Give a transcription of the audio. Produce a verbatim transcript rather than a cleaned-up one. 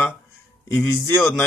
І везде одна.